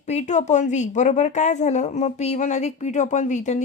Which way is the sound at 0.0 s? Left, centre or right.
Left.